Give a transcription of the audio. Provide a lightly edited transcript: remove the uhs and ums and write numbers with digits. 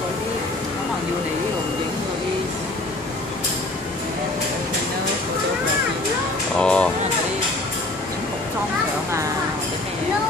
嗰啲可能要嚟呢度影嗰啲 professional photography。哦。可能嗰啲影服裝相啊，或者咩啊。